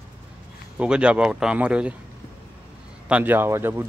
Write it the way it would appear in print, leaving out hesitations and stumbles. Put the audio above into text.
ઉકે જબોકટા મર્યો છે ત્યાં જાવા જબુ.